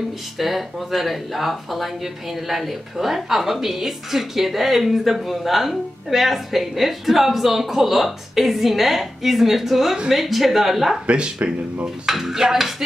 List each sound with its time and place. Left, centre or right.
0.4 s speech: centre
11.1 s speech: right
12.1 s dishes: centre